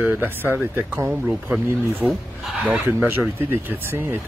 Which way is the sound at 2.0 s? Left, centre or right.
Centre.